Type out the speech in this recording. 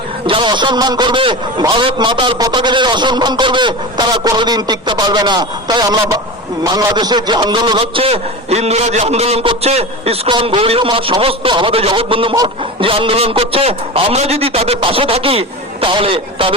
যারা অসম্মান করবে, ভারত মাতার পতাকা যারা অসম্মান করবে, তারা কোনোদিন টিকতে পারবে না। তাই আমরা বাংলাদেশের যে আন্দোলন হচ্ছে, হিন্দুরা যে আন্দোলন করছে, ইসকন, গৌড়ীয় মঠ, সমস্ত আমাদের জগৎবন্ধু মঠ যে আন্দোলন করছে, আমরা যদি তাদের পাশে থাকি তাহলে তাদের।